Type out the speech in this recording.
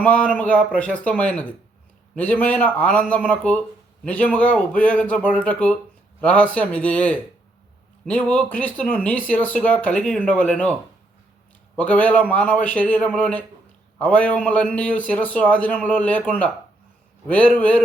సమానముగా ప్రశస్తమైనది. నిజమైన ఆనందమునకు నిజముగా ఉపయోగించబడుటకు రహస్యం ఇదియే. నీవు క్రీస్తును నీ శిరస్సుగా కలిగి ఉండవలెను. ఒకవేళ మానవ శరీరంలోని అవయవములన్నీ శిరస్సు ఆధీనంలో లేకుండా వేరు వేరు.